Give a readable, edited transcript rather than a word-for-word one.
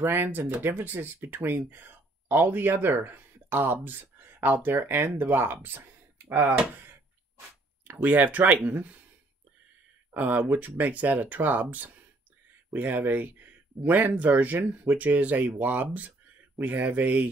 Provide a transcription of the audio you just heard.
Brands and the differences between all the other OBS out there and the ROBS. We have Triton, which makes that a Trobs. We have a Wen version, which is a WOBS. We have a